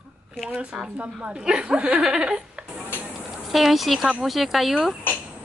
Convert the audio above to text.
공항에서 온단 말이야. 세윤 씨 가보실까요?